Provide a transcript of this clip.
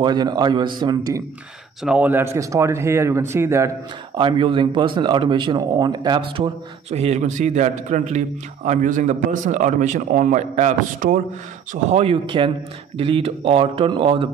Version iOS 17. So now let's get started. Here you can see that I'm using personal automation on App Store. So here you can see that currently I'm using the personal automation on my App Store. So how you can delete or turn off the